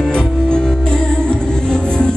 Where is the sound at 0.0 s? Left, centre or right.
Centre.